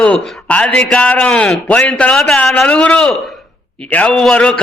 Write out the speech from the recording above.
అధికారం పోయిన తర్వాత ఆ నలుగురు ఎవ్వరు.